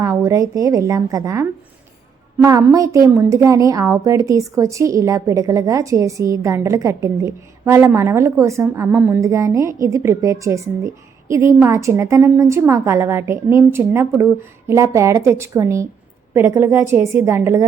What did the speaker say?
మా ఊరైతే వెళ్ళాం కదా. మా అమ్మ అయితే ముందుగానే ఆవు పేడ తీసుకొచ్చి ఇలా పిడకలుగా చేసి దండలు కట్టింది. వాళ్ళ మనవల కోసం అమ్మ ముందుగానే ఇది ప్రిపేర్ చేసింది. ఇది మా చిన్నతనం నుంచి మాకు అలవాటే. మేము చిన్నప్పుడు ఇలా పేడ తెచ్చుకొని పిడకలుగా చేసి దండలుగా.